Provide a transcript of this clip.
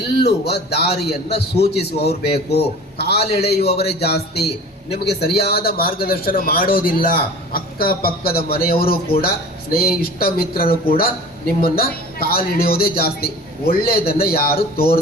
ಗೆಲ್ಲುವ ದಾರಿಯನ್ನ ಸೂಚಿಸುವವರು ಬೇಕು. ಕಾಲೆಳೆಯುವವರೇ ಜಾಸ್ತಿ. ನಿಮಗೆ ಸರಿಯಾದ ಮಾರ್ಗದರ್ಶನ ಮಾಡೋದಿಲ್ಲ. ಅಕ್ಕಪಕ್ಕದ ಮನೆಯವರು ಕೂಡ, ಸ್ನೇಹ ಇಷ್ಟ ಮಿತ್ರರು ಕೂಡ ನಿಮ್ಮನ್ನ ಕಾಲೆಳೆಯೋದೇ ಜಾಸ್ತಿ. ಒಳ್ಳೆಯದನ್ನ ಯಾರು ತೋರಿಸ.